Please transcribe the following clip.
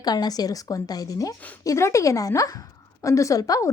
ಕಾಳನ್ನ ಸೇರಿಸ್ಕೊತಾ ಇದ್ದೀನಿ. ಇದರೊಟ್ಟಿಗೆ ನಾನು ಒಂದು ಸ್ವಲ್ಪ.